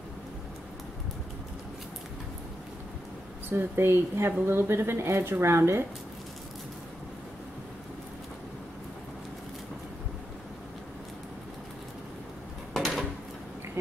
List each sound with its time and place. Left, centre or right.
3.4 s speech: right
12.7 s drawer open or close: centre